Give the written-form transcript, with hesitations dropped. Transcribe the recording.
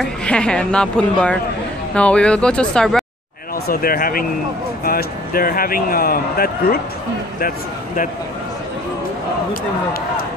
Napun Bar. No, we will go to Starbucks. And also they're having that group that.